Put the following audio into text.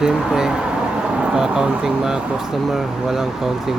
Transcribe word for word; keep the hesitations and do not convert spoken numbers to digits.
Siyempre, kakaunting mga customer, walang kaunting.